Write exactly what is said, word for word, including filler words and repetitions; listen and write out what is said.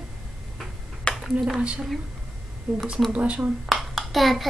Put another eyeshadow on. We'll put some more blush on. Gonna put